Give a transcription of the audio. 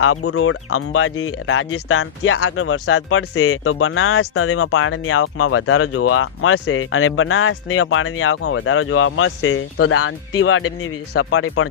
Abu road, Ambaji, Rajasthan, ત્યાં આગળ વરસાદ પડશે તો બનાસ નદીમાં પાણીની આવકમાં વધારો જોવા મળશે અને બનાસ નદીમાં પાણીની આવકમાં વધારો જોવા મળશે તો દાંતીવાડા ડેમની સપાટી પણ.